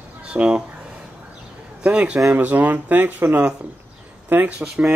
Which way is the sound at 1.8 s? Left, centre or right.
Centre.